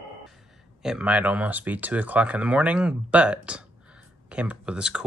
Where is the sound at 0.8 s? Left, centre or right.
Centre.